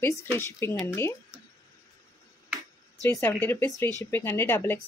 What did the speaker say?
Rupees free shipping అండి. 370 rupees free shipping అండి. Double X.